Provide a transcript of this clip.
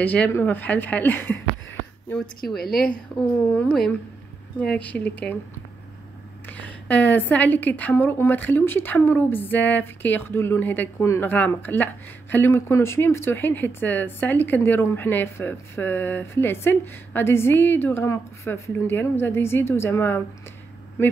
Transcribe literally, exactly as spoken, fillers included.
J'aime فحال فحال وتكيو عليه. ومهم هاكشي اللي كاين. آه الساعة اللي كيتحمروا، وما تخليهمش يتحمروا بزاف كياخذوا اللون هذا يكون غامق، لا خليهم يكونوا شوية مفتوحين، حيت الساعة اللي كنديروهم حنايا في في, في العسل غادي يزيدوا يغمقوا في اللون ديالهم، غادي يزيدوا زعما.